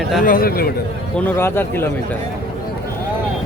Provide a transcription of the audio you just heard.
15,000 kilometre. 15,000 kilometre.